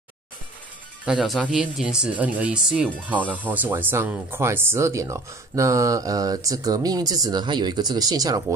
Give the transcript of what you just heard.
大家好，我是阿天，今天是2021 4月5号，然后是晚上快12点了。那这个命运之子呢，它有一个这个线下的活。